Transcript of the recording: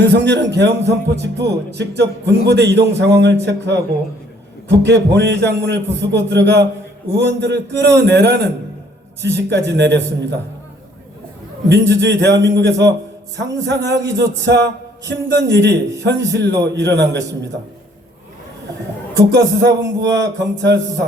윤석열은 계엄 선포 직후 직접 군부대 이동 상황을 체크하고 국회 본회의장 문을 부수고 들어가 의원들을 끌어내라는 지시까지 내렸습니다. 민주주의 대한민국에서 상상하기조차 힘든 일이 현실로 일어난 것입니다. 국가수사본부와 검찰 수사,